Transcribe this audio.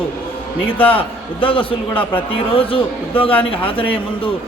మిగతా ఉద్యోగస్తులు కూడా ప్రతిరోజు ఉద్యోగానికి హాజరయ్యే ముందు.